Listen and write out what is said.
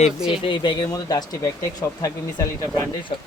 এই ব্যাগের মধ্যে dusty bag tag সব থাকবে, মিসালিটা ব্র্যান্ডের সব।